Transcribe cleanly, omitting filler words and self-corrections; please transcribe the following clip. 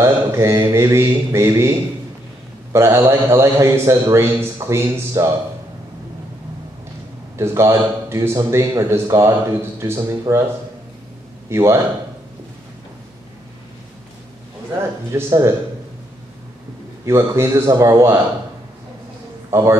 Okay, maybe. But I like how you said rains clean stuff. Does God do something, or does God do something for us? He what? What was that? You just said it. He what cleans us of our what? Of our